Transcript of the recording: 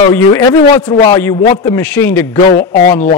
So every once in a while you want the machine to go online.